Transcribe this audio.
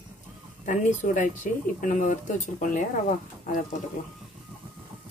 தண்ணி சூடாயிடுச்சு. இப்போ நம்ம வறுத்து வச்சுருக்கோம் இல்லையா ரவா, அதை போட்டுக்கலாம்.